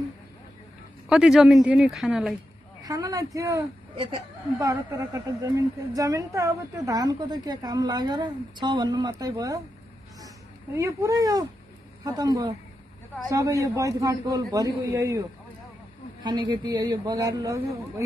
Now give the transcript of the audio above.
कति जमिन थियो नि खानालाई? खानालाई थियो 12-13 कट्ठा जमिन थियो। जमिन त अब त्यो धानको त के काम लागेर छ भन्नु मात्रै भयो। यो पुरै यो खतम भयो सबै। यो बैदघाट टोलभरिको यही हो खाने खेती, यही बगाएर लग्यो।